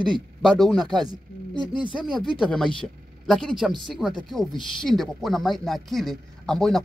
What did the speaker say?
Bado huna kazi. Ni sehemu ya vita vya maisha, lakini cha msingi unatakiwa uvishinde kwa kuwa na akili ambayo ina.